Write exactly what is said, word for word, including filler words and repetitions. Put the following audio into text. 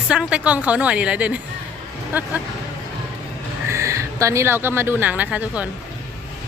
สั่งแต่กล้องเขาหน่อยนี่แหละเดี๋ยวนี้ ตอนนี้เราก็มาดูหนังนะคะทุกคน